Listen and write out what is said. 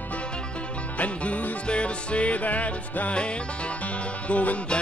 And who's there to say that it's dying, going down?